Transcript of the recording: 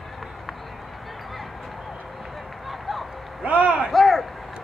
Right. Clear.